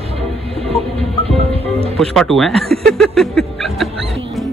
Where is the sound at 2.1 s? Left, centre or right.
Centre.